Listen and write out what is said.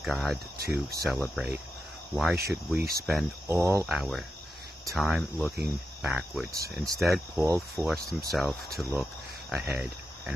God to celebrate. Why should we spend all our time looking backwards? Instead, Paul forced himself to look ahead and